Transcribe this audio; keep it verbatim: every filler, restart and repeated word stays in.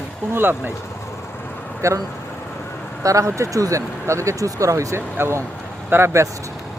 কোনো লাভ নাই, কারণ তারা হচ্ছে চুজেন, তাদেরকে চুজ করা হয়েছে এবং তারা বেস্ট।